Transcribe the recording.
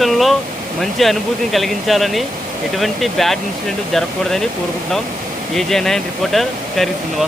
లో మంచి అనుభూతిని కలిగించాలని, ఎటువంటి బ్యాడ్ ఇన్సిడెంట్ జరగకూడదని కోరుకుంటున్నాం. AJ9 reporter Karri Srinivas.